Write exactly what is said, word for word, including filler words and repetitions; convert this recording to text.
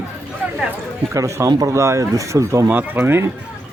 ఇక్కడ సాంప్రదాయ దుస్తులతో మాత్రమే.